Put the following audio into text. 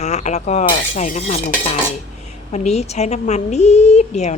แล้วก็ใส่น้ำมันลงไป วันนี้ใช้น้ำมันนิดเดียว